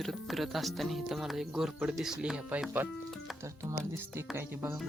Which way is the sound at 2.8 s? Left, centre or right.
Right.